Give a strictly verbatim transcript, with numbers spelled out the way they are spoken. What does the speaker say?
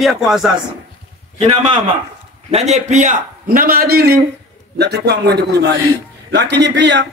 Pia kwa wazazi, kina mama, naje pia mna maadili, natakiwa muende kwenye maadili, lakini pia.